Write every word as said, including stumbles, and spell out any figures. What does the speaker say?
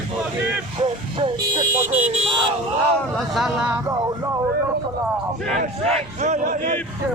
শেখ শেখ শেখ মুজিব। সালাম। লাও লাও লাও সালাম।